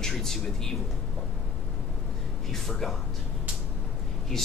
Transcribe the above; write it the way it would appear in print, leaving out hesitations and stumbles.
Treats you with evil. He forgot. He